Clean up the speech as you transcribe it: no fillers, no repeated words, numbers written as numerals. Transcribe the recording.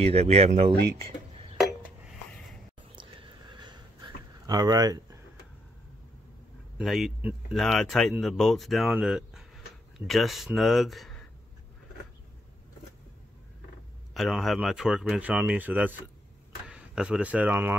That we have no leak. All right. Now I tighten the bolts down to just snug. I don't have my torque wrench on me, so that's what it said online.